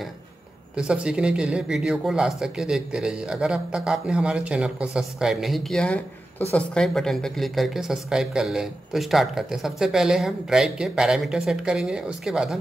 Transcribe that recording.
तो सब सीखने के लिए वीडियो को लास्ट तक के देखते रहिए। अगर अब तक आपने हमारे चैनल को सब्सक्राइब नहीं किया है तो सब्सक्राइब बटन पर क्लिक करके सब्सक्राइब कर लें। तो स्टार्ट करते हैं। सबसे पहले हम ड्राइव के पैरामीटर सेट करेंगे, उसके बाद हम